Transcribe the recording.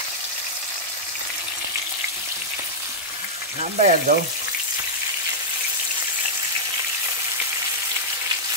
Not bad though.